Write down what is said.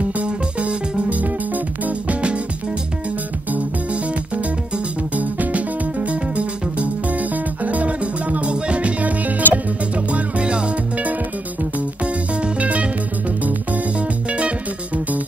Ala tabatubula amaboko yabili yabili, eco mwalubila.